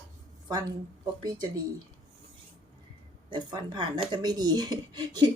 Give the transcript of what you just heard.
ฟันป๊อปปี้จะดี แต่ฟันผ่านน่าจะไม่ดี